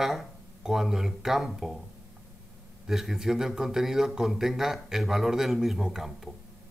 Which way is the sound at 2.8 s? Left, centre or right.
Centre.